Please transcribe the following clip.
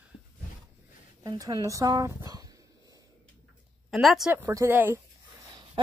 Then turn this off. And that's it for today.